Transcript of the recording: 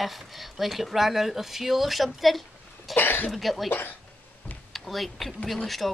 If like it ran out of fuel or something, they would get like really strong.